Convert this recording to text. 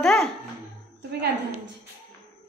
ତୁ ବି ଗାଧେଇ।